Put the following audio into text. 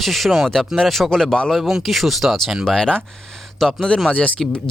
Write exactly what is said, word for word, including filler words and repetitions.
রহমতে আপনারা সকলে ভালো এবং কি সুস্থ আছেন ভাইরা। তো আপনাদের মাঝে আজকে।